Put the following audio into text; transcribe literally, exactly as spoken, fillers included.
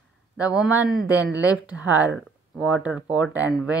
The woman then left her water pot and went.